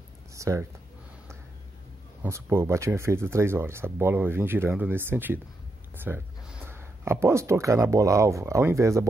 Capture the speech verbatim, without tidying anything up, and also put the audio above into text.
Certo? Vamos supor, eu bati um efeito de três horas, a bola vai vir girando nesse sentido, certo? Após tocar na bola alvo, ao invés da bola